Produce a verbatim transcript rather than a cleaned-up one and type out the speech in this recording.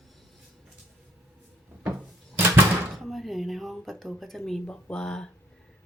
เข้ามาถึงในห้องประตูก็จะมีบอกว่า